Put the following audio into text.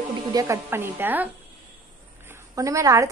குட்டி குட்டியாக கட் பண்ணிட்டேன். ஒன்றுமே இல்லை. அடுத்து.